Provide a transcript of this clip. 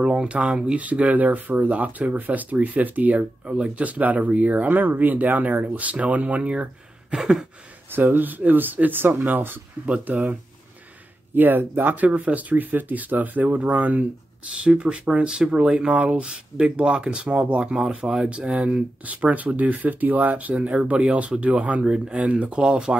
A long time. We used to go there for the Oktoberfest 350, like just about every year. I remember being down there and it was snowing one year. So it's something else. But yeah, the Oktoberfest 350 stuff, they would run super sprints, super late models, big block and small block modifieds, and the sprints would do 50 laps and everybody else would do 100, and the qualifiers